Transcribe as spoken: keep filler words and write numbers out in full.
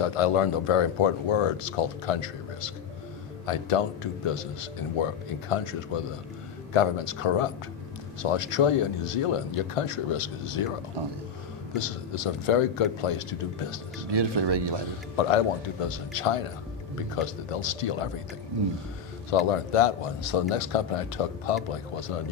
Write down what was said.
I learned a very important word. It's called country risk. I don't do business in work in countries where the government's corrupt. So Australia and New Zealand, your country risk is zero. Oh, yeah. This is, this is a very good place to do business. Beautifully regulated. But I won't do business in China because they'll steal everything. Mm. So I learned that one. So the next company I took public was an